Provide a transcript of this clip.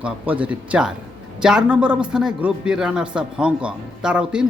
Positive 4। 4 নম্বর অবস্থানে group B runners up Hong Kong, তারাও 3।